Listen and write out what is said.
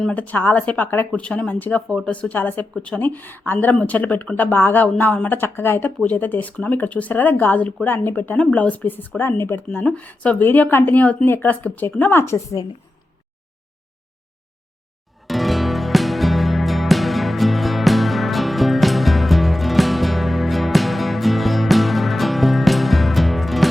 అనమాట. చాలాసేపు అక్కడే కూర్చొని మంచిగా ఫొటోస్ చాలాసేపు కూర్చొని అందరం ముచ్చట్లు పెట్టుకుంటా బాగా ఉన్నాం అనమాట. చక్కగా అయితే పూజ అయితే చేసుకున్నాం. ఇక్కడ చూసారు కదా, గాజులు కూడా అన్ని పెట్టాను, బ్లౌజ్ పీసెస్ కూడా అన్ని పెడుతున్నాను. So video continue అవుతుంది, ఎక్కడ స్కిప్ చేయకుండా వాచ్ చేసేయండి.